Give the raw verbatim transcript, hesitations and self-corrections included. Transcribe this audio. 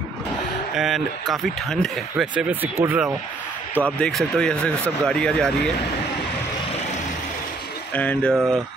And काफ़ी ठंड है वैसे, मैं सिकुड़ रहा हूँ। तो आप देख सकते हो, ऐसे सब गाड़ियाँ जा रही है एंड।